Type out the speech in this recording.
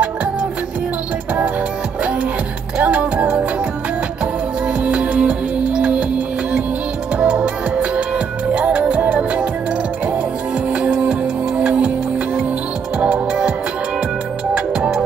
I know repeat on my ballet. Damn, I really make it look easy. Yeah, I know that I make it look easy.